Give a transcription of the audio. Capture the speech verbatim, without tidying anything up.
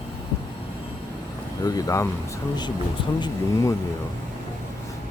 여기 남 삼십오, 삼십육 문이에요.